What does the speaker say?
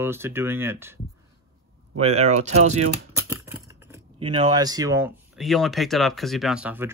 Opposed to doing it the way the arrow tells you. You know, as he only picked it up because he bounced off a